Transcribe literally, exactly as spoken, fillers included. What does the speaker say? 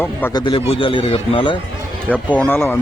பக்கத்துலேயே பூஜாலி இருக்கிறதுனால எப்போ வேணாலும் வந்து.